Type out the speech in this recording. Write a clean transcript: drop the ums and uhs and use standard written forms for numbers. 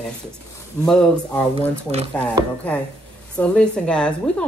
Mugs are $125, okay? So listen, guys, we're going